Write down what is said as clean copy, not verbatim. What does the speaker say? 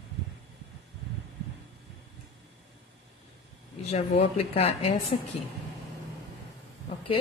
E já vou aplicar essa aqui, ok?